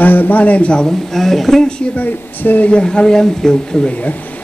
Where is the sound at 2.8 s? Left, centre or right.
Centre.